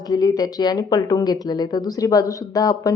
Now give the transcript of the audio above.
भाजलेली त्याची आणि पलटून घेतलेले. तर दुसरी बाजूसुद्धा आपण.